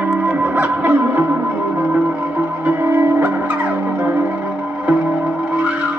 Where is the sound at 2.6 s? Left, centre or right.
Right.